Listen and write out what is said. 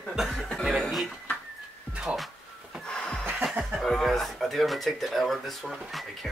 Me vendí. Alright guys, I think I'm gonna take the L on this one. I can't.